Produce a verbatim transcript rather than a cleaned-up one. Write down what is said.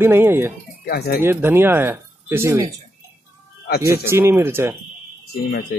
नहीं है ये। अच्छा। ये धनिया है पिसी हुई। ये अच्छा, अच्छा, चीनी मिर्च है। चीनी मिर्च।